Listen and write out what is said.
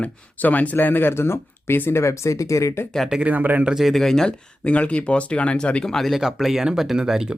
So മനസ്സിലായെന്ന് കരുതുന്നു. PSCന്റെ വെബ്സൈറ്റിൽ കയറിയിട്ട് category number enter ചെയ്ത് കഴിഞ്ഞാൽ നിങ്ങൾക്ക് ഈ പോസ്റ്റ് കാണാൻ സാധിക്കും. അതിലേക്ക് അപ്ലൈ ചെയ്യാനും പറ്റുന്നതായിരിക്കും.